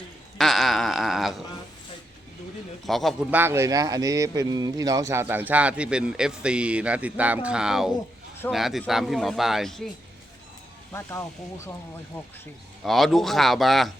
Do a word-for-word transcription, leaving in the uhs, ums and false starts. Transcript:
อ่าอ่าอ่าอ่าอ่า ขอขอบคุณมากเลยนะ อันนี้เป็นพี่น้องชาวต่างชาติที่เป็น FC นะ ติดตามข่าว นะ ติดตามพี่หมอปลาย มาเก่าปูสองร้อยหกสิบ อ๋อ ดูข่าวมา